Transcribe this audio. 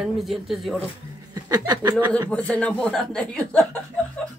Mis dientes de oro. Y luego después se enamoran de ellos.